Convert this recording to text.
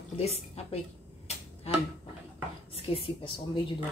Desse, ai, meu pai. Esqueci, pessoal, o medidor.